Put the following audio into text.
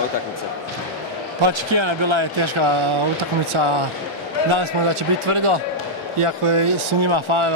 Utakmice? Pa očekivano, bila je teška utakmica, znali smo da će biti tvrdo, iako su njima falila.